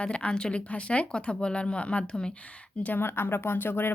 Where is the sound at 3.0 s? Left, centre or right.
Left.